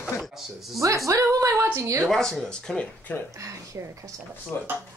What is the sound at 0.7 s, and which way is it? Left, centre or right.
Speech, right.